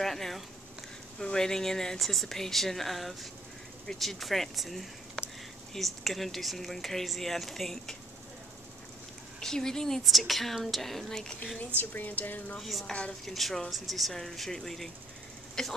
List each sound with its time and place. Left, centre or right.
0.0 s a sound: centre
1.2 s speech: centre
9.4 s speech: centre
11.8 s speech: left
12.5 s speech: centre